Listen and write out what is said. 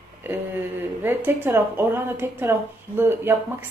Ve tek taraf, Orhan da tek taraflı yapmak.